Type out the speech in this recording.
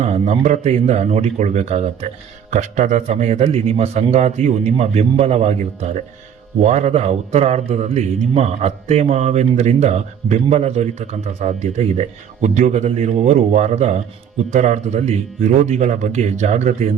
ನಮ್ರತೆಯಿಂದ ನೋಡಿಕೊಳ್ಬೇಕಾಗತ್ತೆ. ಕಷ್ಟದ ಸಮಯದಲ್ಲಿ ನಿಮ್ಮ ಸಂಗಾತಿಯು ನಿಮ್ಮ ಬೆಂಬಲವಾಗಿರ್ತಾರೆ. ವಾರದ ಉತ್ತರಾರ್ಧದಲ್ಲಿ ನಿಮ್ಮ ಅತ್ತೆ ಮಾವಂದ್ರಿಂದ ಬೆಂಬಲ ದೊರೆತಕ್ಕಂಥ ಸಾಧ್ಯತೆ ಇದೆ. ಉದ್ಯೋಗದಲ್ಲಿರುವವರು ವಾರದ ಉತ್ತರಾರ್ಧದಲ್ಲಿ ವಿರೋಧಿಗಳ ಬಗ್ಗೆ ಜಾಗ್ರತೆಯಿಂದ.